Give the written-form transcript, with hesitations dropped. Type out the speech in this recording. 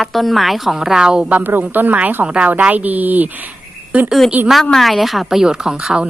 ต้นไม้ของเราบำรุงต้นไม้ของเราได้ดี อื่นๆอีกมากมายเลยค่ะ ประโยชน์ของเขา